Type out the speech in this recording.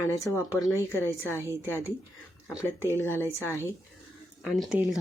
पाण्याचा वापर नाही करायचा आहे, त्याआधी आपलं तेल घालायचं आहे आणि तेल.